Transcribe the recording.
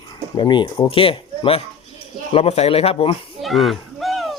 แบบนี้โอเคมา เรามาใส่เลยครับผม